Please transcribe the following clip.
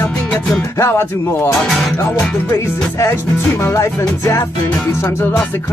Nothing yet somehow I do more. I walk the razor's edge between my life and death, and every time's a loss.